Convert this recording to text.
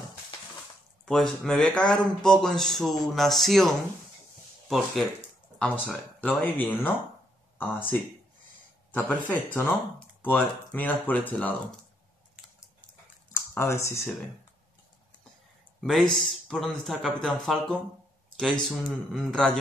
Pues me voy a cagar un poco en su nación, porque, vamos a ver, lo veis bien, ¿no? Así. Está perfecto, ¿no? Pues mirad por este lado. A ver si se ve. ¿Veis por dónde está el Capitán Falcon? Que es un rayo.